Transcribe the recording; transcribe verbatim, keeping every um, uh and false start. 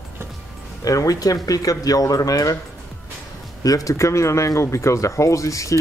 And we can pick up the alternator. You have to come in an angle because the hose is here.